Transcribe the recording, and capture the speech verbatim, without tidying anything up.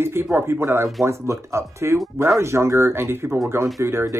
These people are people that I once looked up to. When I was younger and these people were going through their